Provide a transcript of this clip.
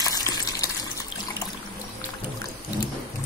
(no speech)